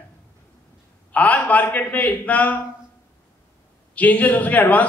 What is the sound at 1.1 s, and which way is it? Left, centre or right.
A man's voice, centre.